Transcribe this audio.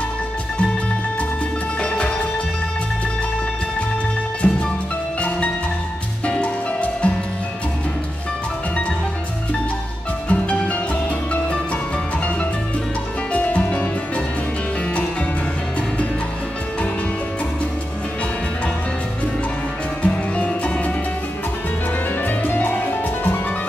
(no speech)